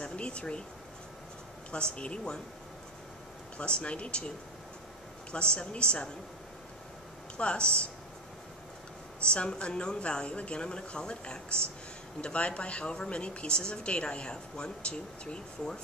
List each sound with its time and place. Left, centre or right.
0.0 s speech: left
1.7 s speech: left
3.5 s speech: left
5.3 s speech: left
7.3 s speech: left
9.2 s a woman's voice: left